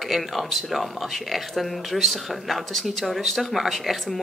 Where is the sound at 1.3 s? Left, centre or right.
Centre.